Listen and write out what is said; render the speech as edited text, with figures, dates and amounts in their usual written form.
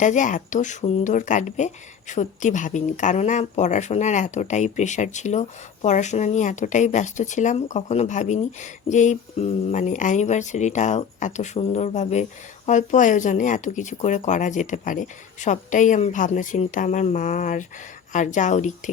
যে এত সুন্দর কাটবে সত্যি ভাবিনি, কারণ পড়াশোনার এতটাই প্রেশার ছিল, পড়াশোনা নিয়ে এতটাই ব্যস্ত ছিলাম, কখনো ভাবিনি যে এই মানে অ্যানিভার্সারিটাও এত সুন্দরভাবে অল্প আয়োজনে এত কিছু করে করা যেতে পারে। সবটাই আমার ভাবনা চিন্তা আমার মা আর যা ওদিক থেকে।